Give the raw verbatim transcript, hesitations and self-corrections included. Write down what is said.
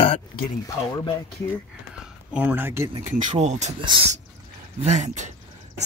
Not getting power back here, or we're not getting a control to this vent.